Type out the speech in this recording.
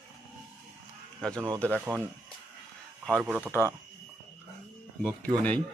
যার জন্য ওদের এখন খাওয়ার উপর অতটা ভক্তিও নেই।